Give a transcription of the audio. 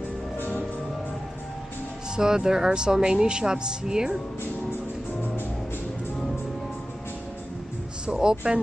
So there are so many shops here. So open